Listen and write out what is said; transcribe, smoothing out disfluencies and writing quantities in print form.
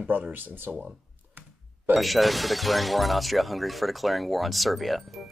Brothers and so on. But Russia for declaring war on Austria-Hungary for declaring war on Serbia.